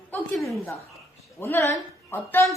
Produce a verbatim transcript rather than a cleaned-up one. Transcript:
꽁티비입니다. 오늘은 어떤